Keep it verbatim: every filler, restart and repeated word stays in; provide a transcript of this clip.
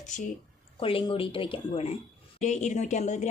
ഇറച്ചി കൊള്ളിയും കൂടിയിട്ട് വയ്ക്കാൻ പോവാണേ. ഒരു ഇരുന്നൂറ്റി അമ്പത് ഗ്രാം.